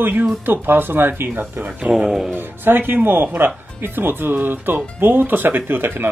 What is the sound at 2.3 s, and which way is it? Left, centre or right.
Speech, right.